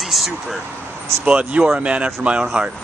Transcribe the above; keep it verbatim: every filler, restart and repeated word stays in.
Super. Spud, you are a man after my own heart.